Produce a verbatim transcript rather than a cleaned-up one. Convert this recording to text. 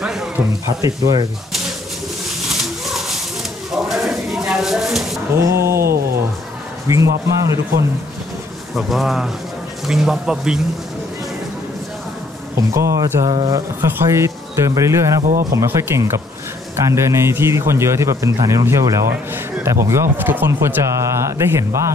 ถุงพลาสติกด้วย โอ้ วิงวับมากเลยทุกคน แบบว่า วิงวับวับวิง ผมก็จะค่อยๆเดินไปเรื่อยๆนะเพราะว่าผมไม่ค่อยเก่งกับการเดินในที่ที่คนเยอะที่แบบเป็นสถานที่ท่องเที่ยวอยู่แล้วแต่ผมคิดว่าทุกคนควรจะได้เห็นบ้าง